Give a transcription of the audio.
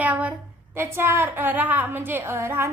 त्याच्या म्हणजे.